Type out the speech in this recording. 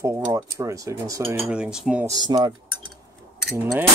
Fall right through, so you can see everything's more snug in there.